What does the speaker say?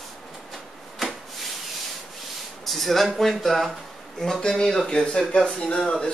Si se dan cuenta, no he tenido que hacer casi nada de